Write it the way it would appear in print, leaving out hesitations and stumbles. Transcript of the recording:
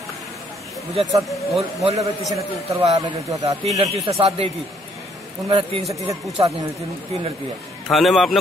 मुझे सब मोहल्ले में किसी ने करवाया, मेरे जो था 3 लड़की उसके साथ दी थी, उनमें से 3 से 3 पूछा नहीं हुई, तीन लड़की है। थाने में आपने।